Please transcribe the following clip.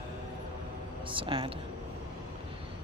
ស្អាត។